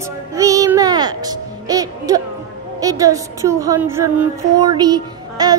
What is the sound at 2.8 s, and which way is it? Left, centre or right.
Music, centre.